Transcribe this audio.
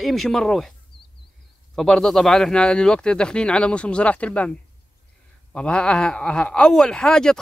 يمشي مرة واحدة. فبرضه طبعا إحنا دلوقتي داخلين على موسم زراعة البامية. طب أول حاجة.